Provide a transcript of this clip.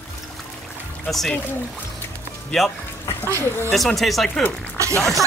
Let's see. Yep. This one tastes like poop. No.